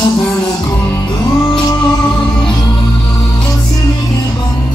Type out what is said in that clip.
ಬೆಳಕೊಂದು.